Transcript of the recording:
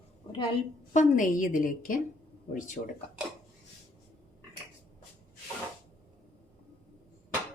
ഒരല്പം നെയ്യ് ഇതിലേക്ക് ഒഴിച്ചു കൊടുക്കാം.